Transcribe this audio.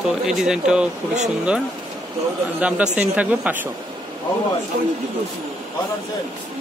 তো এই ডিজাইনটাও খুবই সুন্দর, দামটা সেম থাকবে 500।